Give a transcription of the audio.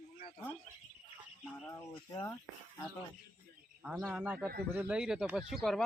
હા? મારા ઓછા આ તો આના આના કરતી બધું લઈ રહ્યો તો પછી શું કરવા?